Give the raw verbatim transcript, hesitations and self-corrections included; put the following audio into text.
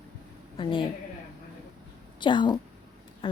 মানে যা হোক।